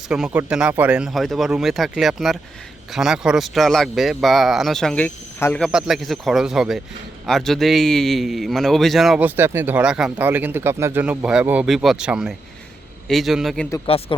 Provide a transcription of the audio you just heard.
কাজকর্ম করতে না পারেন, হয়তো বা রুমে থাকলে আপনার খানা খরচটা লাগবে বা আনুষঙ্গিক হালকা পাতলা কিছু খরচ হবে। আর যদি এই মানে অভিযান অবস্থায় আপনি ধরা খান, তাহলে কিন্তু আপনার জন্য ভয়াবহ বিপদ সামনে। এই জন্য কিন্তু কাজকর্ম।